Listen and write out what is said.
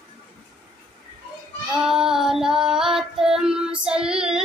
हालात।